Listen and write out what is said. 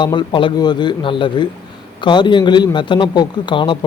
பழகுவது நல்லது. காரியங்களில் மெத்தன போக்கு காணப்படும்.